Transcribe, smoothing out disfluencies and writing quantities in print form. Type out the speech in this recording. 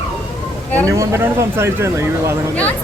ഉണ്ണിമുകുന്ദനോട് സംസാരിച്ചായിരുന്നോ ഈ വിവാദങ്ങൾ? ഞാൻ.